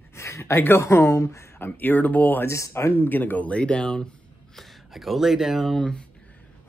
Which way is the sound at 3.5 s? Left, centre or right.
Left.